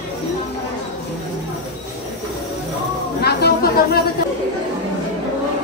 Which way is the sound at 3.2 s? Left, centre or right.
Left.